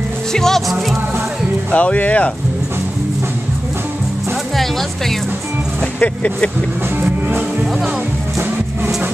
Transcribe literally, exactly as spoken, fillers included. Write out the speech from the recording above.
She loves people too. Oh, yeah. Okay, let's dance. Come on.